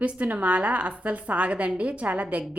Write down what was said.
చూపిస్తున్న మాల అస్సలు సాగదండి, చాలా దగ్గర.